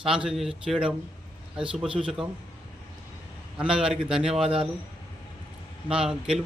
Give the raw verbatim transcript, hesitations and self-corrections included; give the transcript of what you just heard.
Sanction చేయడం అది శుభసూచకం. అన్నగారికి ధన్యవాదాలు. నా గెలుపు.